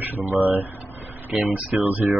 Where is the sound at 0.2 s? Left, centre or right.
Right.